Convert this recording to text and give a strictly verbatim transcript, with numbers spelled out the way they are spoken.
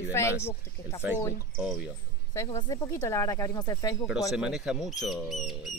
Y demás. El Facebook, que está Facebook, full. Obvio. Facebook, hace poquito la verdad que abrimos el Facebook. Pero se maneja mucho.